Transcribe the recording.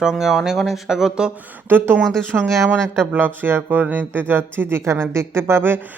সঙ্গে অনেক অনেক স্বাগত। তো তোমাদের সঙ্গে এমন একটা ব্লগ শেয়ার করে নিতে যাচ্ছি যেখানে দেখতে পাবে।